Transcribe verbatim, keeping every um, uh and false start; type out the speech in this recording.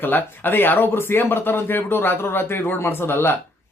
ಅದೇ ಯಾರೋ ಒಬ್ರು ಸಿಎಂ ಬರ್ತಾರ ಅಂತ ಹೇಳ್ಬಿಟ್ಟು ರಾತ್ರೋರಾತ್ರಿ ರೋಡ್ ಮಾಡ್ಸೋದಲ್ಲ.